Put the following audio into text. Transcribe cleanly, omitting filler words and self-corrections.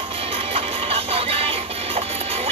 Up all night.